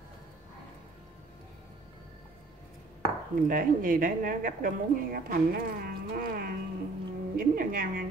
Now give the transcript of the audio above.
Mình để gì để nó gấp rau muống với gấp hành nó dính vào nhau nha.